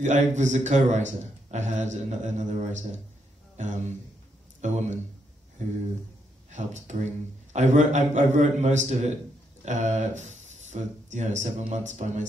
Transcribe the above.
I was a co-writer. I had another writer, a woman, who helped bring. I wrote most of it for several months by myself.